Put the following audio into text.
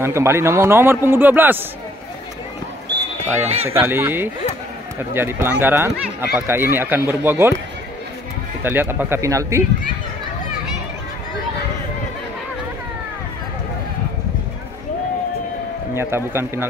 Kembali nomor punggung 12. Sayang sekali terjadi pelanggaran. Apakah ini akan berbuah gol? Kita lihat apakah penalti. Ternyata bukan penalti.